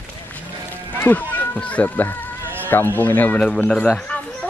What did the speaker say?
Buset dah. Kampung ini bener-bener dah.